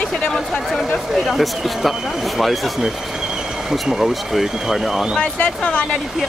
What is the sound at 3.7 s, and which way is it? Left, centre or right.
Speech, centre.